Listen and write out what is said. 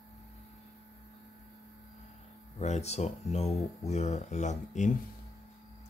Right, so now we're logged in.